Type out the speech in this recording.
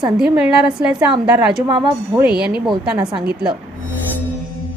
संधी मिळणार असल्याचे आमदार राजूमामा भोळे यांनी बोलताना सांगितलं.